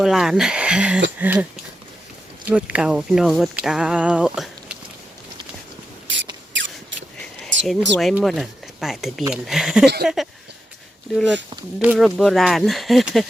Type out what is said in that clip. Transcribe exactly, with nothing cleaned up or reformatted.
บราณ รถเก่าพี่น้องรถเก่า เห็นหวยหมดน่ะป้ายทะเบียน ดูรถดูรถโบราณ